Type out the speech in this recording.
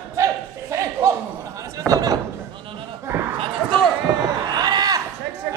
ほら、離しなさい、ほら。